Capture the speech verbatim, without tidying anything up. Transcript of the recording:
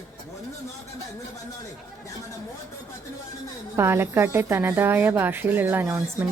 പാലക്കാട്ടെ തനതായ ഭാഷയിലുള്ള അനൗൺസ്മെന്റ്.